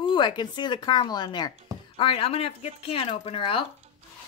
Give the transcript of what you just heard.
Ooh, I can see the caramel in there. All right, I'm going to have to get the can opener out.